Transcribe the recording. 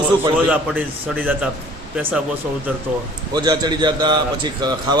શું પડતી? સોજા પડી સડી જતા, પેશાબ ઓછો ઉતરતો. હોજા ચડી જતા, પછી ખાવા.